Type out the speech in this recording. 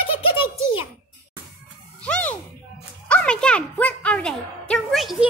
Like a good idea. Hey! Oh my god, where are they? They're right here.